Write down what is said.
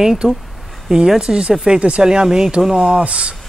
E antes de ser feito esse alinhamento, nós